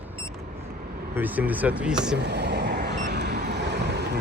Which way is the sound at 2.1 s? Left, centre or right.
Right.